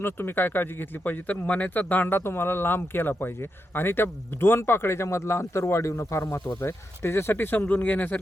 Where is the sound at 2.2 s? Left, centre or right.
Left.